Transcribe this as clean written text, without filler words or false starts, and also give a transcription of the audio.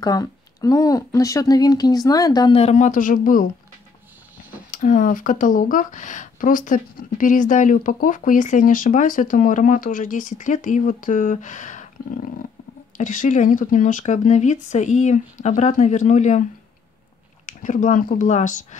Ну, насчет новинки не знаю, данный аромат уже был в каталогах. Просто переиздали упаковку, если я не ошибаюсь, этому аромату уже 10 лет. И вот решили они тут немножко обновиться и обратно вернули Pure Blanco Blush.